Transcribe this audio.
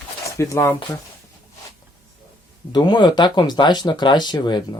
З-під лампи. Думаю, так вам значно краще видно.